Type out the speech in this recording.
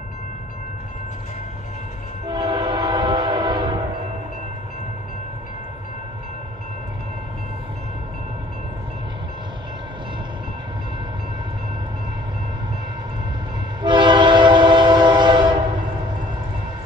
(no speech)